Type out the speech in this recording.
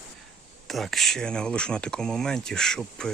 Так, ще я наголошу на такому моменті, щоб